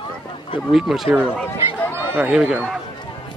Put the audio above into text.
Got weak material. All right, here we go.